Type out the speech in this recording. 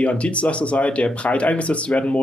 Eher ein Dienstleister seid, der breit eingesetzt werden muss.